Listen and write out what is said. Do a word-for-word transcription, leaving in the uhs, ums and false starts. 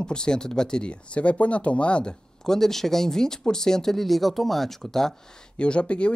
um por cento de bateria. Você vai pôr na tomada, quando ele chegar em vinte por cento ele liga automático, tá? Eu já peguei o